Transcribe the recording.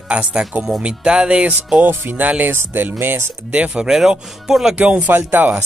Hasta como mitades o finales del mes de febrero, por lo que aún falta.